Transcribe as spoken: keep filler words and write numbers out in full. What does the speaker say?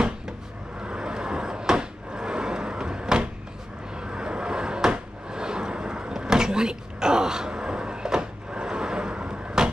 twenty. Ugh.